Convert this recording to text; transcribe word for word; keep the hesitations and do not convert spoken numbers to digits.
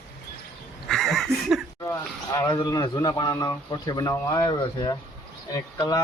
આ રાજુલાના જૂના પાણાનો કોઠિયો બનાવવામાં આવ્યો છે. એની કલા.